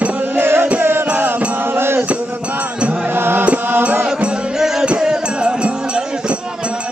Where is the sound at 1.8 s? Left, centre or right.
Right.